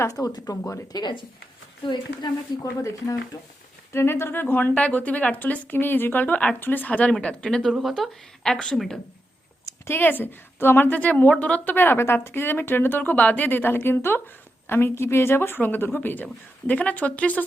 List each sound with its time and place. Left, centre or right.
0.2 s speech: left
0.9 s speech: left
2.6 s speech: left
3.9 s a woman's voice: left
7.1 s speech: centre
7.7 s speech: centre
9.9 s a woman's voice: left